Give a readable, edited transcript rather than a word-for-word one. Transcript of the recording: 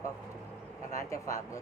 ก็ทางร้านจะฝากเบอร์